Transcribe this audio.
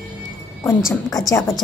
కొంచెం కచ్చాపచ్చ.